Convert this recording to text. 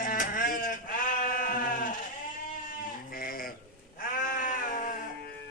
(no speech)